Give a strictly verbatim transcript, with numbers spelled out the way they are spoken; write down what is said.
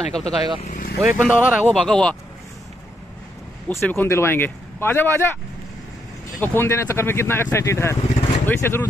कब तक आएगा। वो एक बंदा और आ रहा है, वो भागा हुआ, उससे भी खून दिलवाएंगे। आजा आजा, देखो खून देने चक्कर में कितना एक्साइटेड है, तो इसे जरूर।